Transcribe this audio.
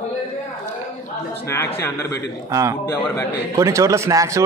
Snacks అందరు పెట్టింది, food ఎవరు పెట్టలేదు. కొన్ని చోట్ల స్నాక్స్.